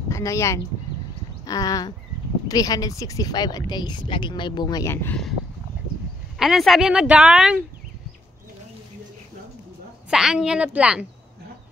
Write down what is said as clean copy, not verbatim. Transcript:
Ano yan? 365 a days. Laging may bunga yan. Anong sabi mo, Darng? Saan yellow plum?